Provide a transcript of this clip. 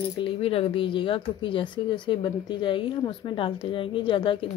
के लिए भी रख दीजिएगा, क्योंकि जैसे जैसे बनती जाएगी हम उसमें डालते जाएंगे। ज़्यादा।